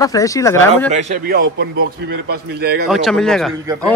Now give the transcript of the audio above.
Fresh ही लग रहा है मुझे। फ्रेश है भैया, ओपन बॉक्स भी मेरे पास मिल जाएगा। अच्छा मिल जाएगा।